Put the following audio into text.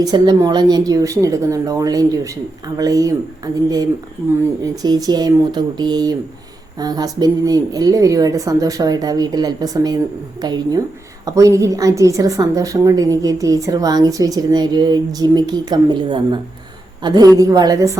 ടീച്ചറിന്റെ മോളെ ഞാൻ ട്യൂഷൻ എടുക്കുന്നുണ്ട്, ഓൺലൈൻ ട്യൂഷൻ. അവളെയും അതിന്റെ ചേച്ചിയായ മൂത്ത കുട്ടിയെയും ഹസ്ബൻഡിനെയും എല്ലാവരുമായിട്ട് സന്തോഷമായിട്ട് ആ വീട്ടിൽ അല്പസമയം കഴിഞ്ഞു. അപ്പോൾ എനിക്ക് ആ ടീച്ചർ സന്തോഷം കൊണ്ട് എനിക്ക് ടീച്ചർ വാങ്ങിച്ചു വെച്ചിരുന്ന ഒരു ജിമിക്കി കമ്മൽ തന്ന്. അത് എനിക്ക് വളരെ.